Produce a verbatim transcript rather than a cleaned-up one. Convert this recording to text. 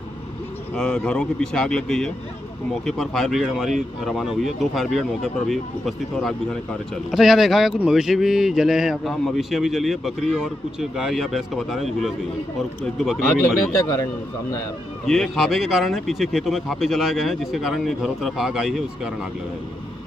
घरों के पीछे आग लग गई है, तो मौके पर फायर ब्रिगेड हमारी रवाना हुई है। दो फायर ब्रिगेड मौके पर अभी उपस्थित है और आग बुझाने का कार्य चालू है। अच्छा, यहाँ देखा गया कुछ मवेशी भी जले हैं यहाँ पे। हाँ, मवेशियाँ भी जली है, बकरी और कुछ गाय या भैंस का बता रहे हैं झुलस गई है और एक दो बकरी भी मरी है। क्या कारण सामने आया? ये खापे के कारण है, पीछे खेतों में खापे जलाए गए हैं जिसके कारण ये घरों तरफ आग आई है, उसके कारण आग लगाई है।